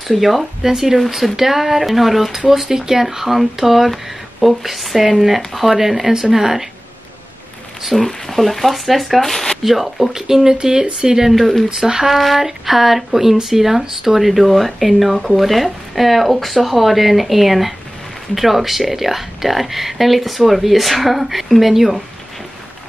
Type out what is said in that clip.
Så ja, den ser ut så där. Den har då två stycken handtag och sen har den en sån här som håller fast väskan. Ja, och inuti ser den då ut så här. Här på insidan står det då NA-KD. Och så har den en dragkedja där. Den är lite svår att visa. Men jo.